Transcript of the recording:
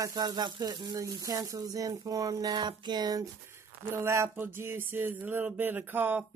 I thought about putting the utensils in for them, napkins, little apple juices, a little bit of coffee.